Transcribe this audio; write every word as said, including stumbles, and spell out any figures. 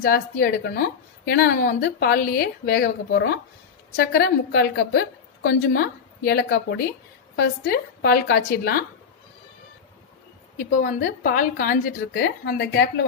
ஜாஸ்தியாக எடுக்கணும், ஏன்னா நம்ம வந்து பால்லையே வேக வைக்க போகிறோம். சர்க்கரை முக்கால் கப்பு, கொஞ்சமாக ஏலக்காய் பொடி. ஃபஸ்ட்டு பால் காய்ச்சிடலாம். இப்போ வந்து பால் காஞ்சிட்ருக்கு. அந்த கேப்பில்.